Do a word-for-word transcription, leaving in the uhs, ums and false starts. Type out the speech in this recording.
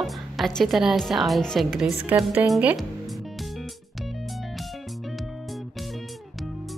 अच्छी तरह से ऑयल से ग्रीस कर देंगे।